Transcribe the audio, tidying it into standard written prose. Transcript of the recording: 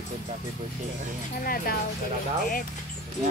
Happy birthday. Wala daw, deleted.